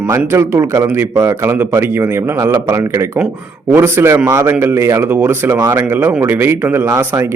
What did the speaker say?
மஞ்சள் தூள் கலந்து பருகி வந்தீங்க அப்படின்னா நல்ல பலன் கிடைக்கும். ஒரு சில மாதங்கள்லேயே அல்லது ஒரு சில வாரங்களில் உங்களுடைய வெயிட் வந்து லாஸ் ஆகி.